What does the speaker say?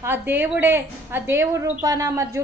ఆ దేవుడే, ఆ దేవుడి రూపాన మరి.